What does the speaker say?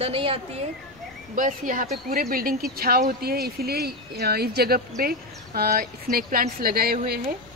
नहीं आती है, बस यहाँ पे पूरे बिल्डिंग की छाँव होती है, इसीलिए इस जगह पे स्नेक प्लांट्स लगाए हुए हैं।